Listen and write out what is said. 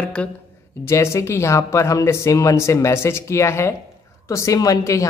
जैसे कि यहाँ पर हमने सिम 1 से मैसेज किया है तो सिम 1 के यहाँ।